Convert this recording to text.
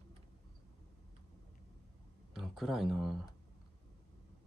暗いな。